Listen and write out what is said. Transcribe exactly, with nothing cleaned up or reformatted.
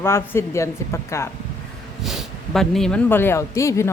ว่าสิ้นเดือนสิประกาศ บัดนี้มันบ่แล้วติพี่น้อง